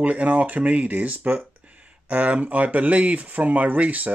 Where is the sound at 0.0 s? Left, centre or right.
Right.